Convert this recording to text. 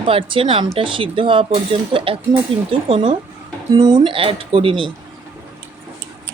পারছেন আমটা সিদ্ধ হওয়া পর্যন্ত এখনও কিন্তু কোনো নুন অ্যাড করিনি।